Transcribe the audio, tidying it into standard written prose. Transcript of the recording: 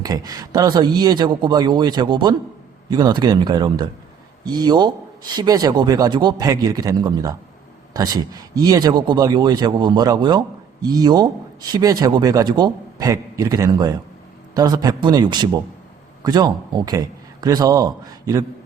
오케이. 따라서 2의 제곱 곱하기 5의 제곱은 이건 어떻게 됩니까, 여러분들? 2, 5, 10의 제곱 해가지고 100 이렇게 되는 겁니다. 다시 2의 제곱 곱하기 5의 제곱은 뭐라고요? 2, 5, 10의 제곱 해가지고 100 이렇게 되는 거예요. 따라서 100분의 65. 그죠? 오케이. 그래서 이렇게.